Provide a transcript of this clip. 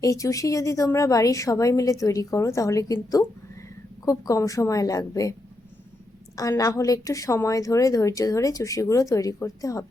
এই চুষি যদি তোমরা বাড়ির সবাই মিলে তৈরি করো তাহলে কিন্তু খুব কম সময় লাগবে, আর না হলে একটু সময় ধরে ধৈর্য ধরে চুষিগুলো তৈরি করতে হবে।